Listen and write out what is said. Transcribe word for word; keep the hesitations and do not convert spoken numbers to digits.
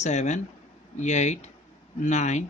Seven eight nine.